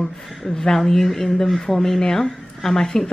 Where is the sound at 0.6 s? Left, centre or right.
Centre.